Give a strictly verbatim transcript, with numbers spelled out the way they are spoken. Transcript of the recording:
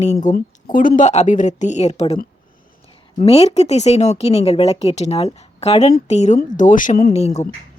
நீங்கும், குடும்ப அபிவிருத்தி ஏற்படும். மேற்கு திசை நோக்கி நீங்கள் விளக்கேற்றினால் கடன் தீரும், தோஷமும் நீங்கும்.